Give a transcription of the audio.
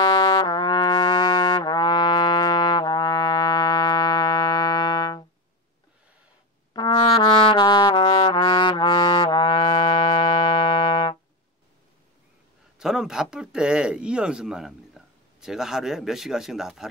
저는 바쁠 때 이 연습만 합니다. 제가 하루에 몇 시간씩 나팔을